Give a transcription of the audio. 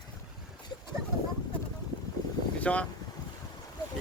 유정아.